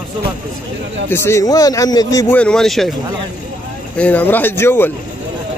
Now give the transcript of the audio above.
90. وين عمي الذيب وين؟ وماني شايفه. اي نعم راح يتجول.